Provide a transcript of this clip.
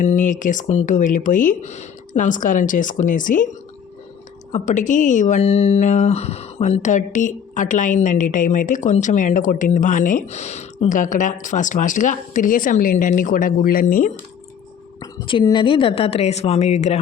అన్నీ ఎక్కేసుకుంటూ వెళ్ళిపోయి నమస్కారం చేసుకునేసి అప్పటికి 1:30 అట్లా అయిందండి టైం అయితే. కొంచెం ఎండ కొట్టింది బాగానే. ఇంకా అక్కడ ఫాస్ట్ ఫాస్ట్గా తిరిగేసాంలేండి అన్నీ కూడా గుళ్ళన్నీ. చిన్నది దత్తాత్రేయ స్వామి విగ్రహం.